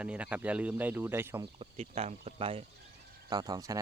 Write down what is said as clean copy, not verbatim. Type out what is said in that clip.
นี้นะครับ อย่าลืมได้ดูได้ชมกดติดตามกดไลค์ เต่าทอง Channel.